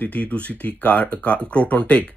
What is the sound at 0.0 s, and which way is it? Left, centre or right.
Speech, left.